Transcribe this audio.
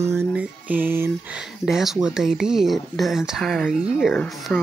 And that's what they did the entire year.